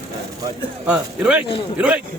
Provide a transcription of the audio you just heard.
20 20.